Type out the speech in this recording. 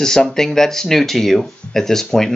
Is something that's new to you at this point.